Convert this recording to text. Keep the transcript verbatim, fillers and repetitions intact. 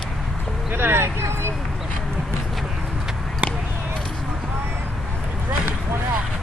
Good eye. One out.